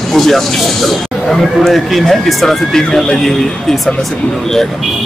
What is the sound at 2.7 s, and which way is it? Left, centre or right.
Speech, centre.